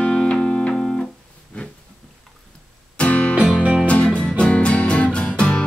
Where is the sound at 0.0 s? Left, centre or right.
Centre.